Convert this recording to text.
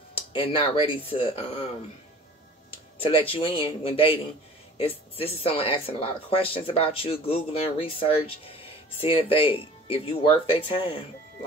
and not ready to let you in when dating. This is someone asking a lot of questions about you, Googling, research, seeing if you worth their time.